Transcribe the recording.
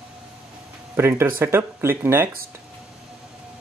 Printer setup, click next.